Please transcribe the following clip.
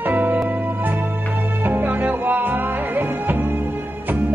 Don't know why.